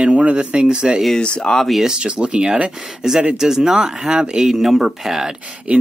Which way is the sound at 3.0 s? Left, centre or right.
Centre.